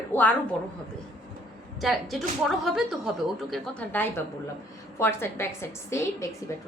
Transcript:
ও আরও বড় হবে, যেটুকু বড় হবে তো হবে, ওটুকের কথা নাই বা বললাম। Front side back side same, maxi.